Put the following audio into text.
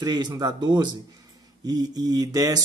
3 não dá 12? E desce.